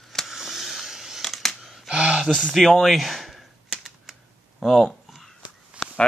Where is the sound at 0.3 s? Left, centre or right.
Centre.